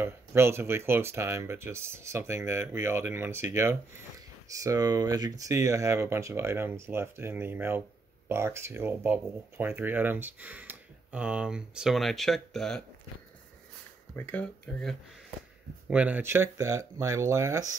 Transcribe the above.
A relatively close time, but just something that we all didn't want to see go. So as you can see, I have a bunch of items left in the mailbox, a little bubble, 23 items. So when I checked that, wake up, there we go. When I checked that, my last